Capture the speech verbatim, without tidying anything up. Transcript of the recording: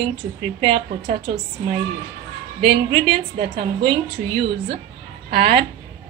To prepare potato smiley. The ingredients that I'm going to use are